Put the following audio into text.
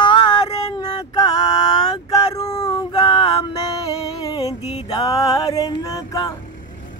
इनका करूँगा मैं दीदार इनका।